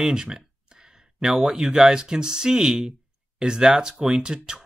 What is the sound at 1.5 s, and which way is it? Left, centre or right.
Speech, centre.